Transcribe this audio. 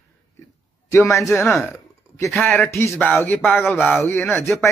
त्यो मान्छे हैन के खाएर ठिस भयो कि पागल भयो कि हैन, जे पाइ।